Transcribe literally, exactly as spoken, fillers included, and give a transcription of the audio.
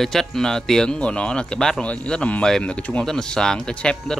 Cái chất tiếng của nó là cái bass nó rất là mềm, cái trung âm rất là sáng, cái treble rất.